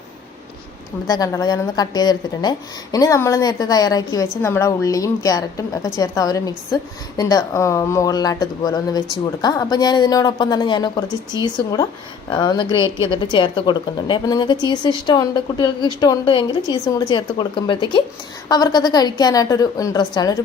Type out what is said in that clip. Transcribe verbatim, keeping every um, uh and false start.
ഇപ്പോഴത്തെ കണ്ടല്ലോ, ഞാനൊന്ന് കട്ട് ചെയ്തെടുത്തിട്ടുണ്ട്. ഇനി നമ്മൾ നേരത്തെ തയ്യാറാക്കി വെച്ച് നമ്മുടെ ഉള്ളിയും ക്യാരറ്റും ഒക്കെ ചേർത്ത് ആ ഒരു മിക്സ് ഇതിന്റെ മുകളിലായിട്ട് ഇതുപോലെ ഒന്ന് വെച്ച് കൊടുക്കാം. അപ്പോൾ ഞാൻ ഇതിനോടൊപ്പം തന്നെ ഞാൻ കുറച്ച് ചീസും കൂടെ ഒന്ന് ഗ്രേറ്റ് ചെയ്തിട്ട് ചേർത്ത് കൊടുക്കുന്നുണ്ട്. അപ്പോൾ നിങ്ങൾക്ക് ചീസ് ഇഷ്ടമുണ്ട്, കുട്ടികൾക്ക് ഇഷ്ടമുണ്ട് എങ്കിൽ ചീസും കൂടെ ചേർത്ത് കൊടുക്കുമ്പോഴത്തേക്ക് അവർക്കത് കഴിക്കാനായിട്ടൊരു ഇൻട്രസ്റ്റാണ്. ഒരു.